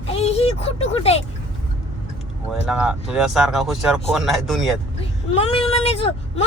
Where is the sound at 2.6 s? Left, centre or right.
Centre.